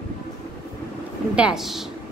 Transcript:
Dash.